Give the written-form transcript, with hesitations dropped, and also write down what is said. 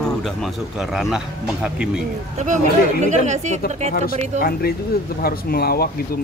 Udah masuk ke ranah menghakimi. Tapi Om Iko dengar nggak sih terkait kabar itu? Andre juga tetap harus melawak gitu.